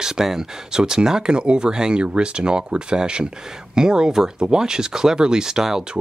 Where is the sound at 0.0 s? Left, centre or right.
Centre.